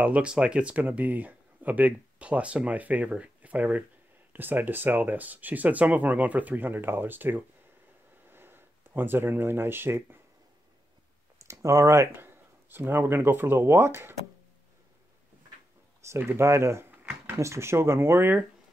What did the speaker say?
Looks like it's going to be a big plus in my favor if I ever decide to sell this. She said some of them are going for $300 too. The ones that are in really nice shape. All right, so now we're going to go for a little walk. Say goodbye to Mr. Shogun Warrior.